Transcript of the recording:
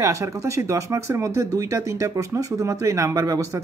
আসার কথা, সেই 10 মার্কসের মধ্যে 2টা 3টা প্রশ্ন শুধুমাত্র এই নাম্বার ব্যবস্থা।